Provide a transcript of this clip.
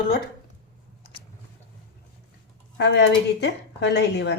લોટ હવે આવી રીતે હલાવી લેવાનો.